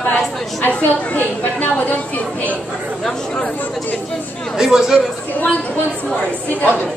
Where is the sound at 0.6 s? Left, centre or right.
Left.